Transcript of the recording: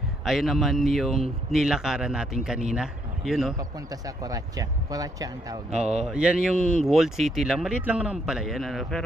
Ayun naman yung nilakaran natin kanina. Oo, Yun oh. Papunta sa Coracha. Coracha ang tawag. Oo, yan yung walled city lang. Maliit lang naman pala yan. Ano? Pero